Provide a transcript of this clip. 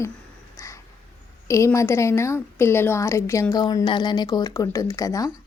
ఏ mother అయినా పిల్లలు ఆరోగ్యంగా ఉండాలని కోరుకుంటుంది కదా.